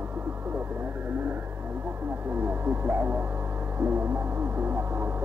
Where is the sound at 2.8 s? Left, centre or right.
Right.